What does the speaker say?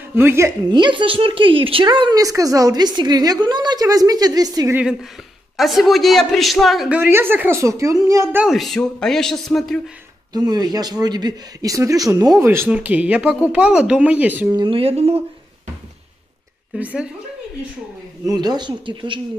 Ну я... Нет, за шнурки. И вчера он мне сказал 200 гривен. Я говорю, ну нате, возьмите 200 гривен. А сегодня я пришла, говорю, я за кроссовки. Он мне отдал, и все. А я сейчас смотрю, думаю, я ж вроде бы... И смотрю, что новые шнурки. Я покупала, дома есть у меня. Но я думала... Ты представляешь? Тоже не дешевые? Ну да, шнурки тоже не...